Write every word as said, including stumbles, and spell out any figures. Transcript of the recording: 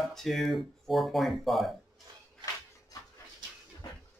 Up to four point five.